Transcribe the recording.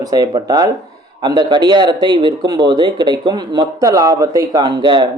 செய்யப்பட்டால் அந்த கடிகாரத்தை விற்கும்போது கிடைக்கும் மொத்த லாபத்தை காண்க.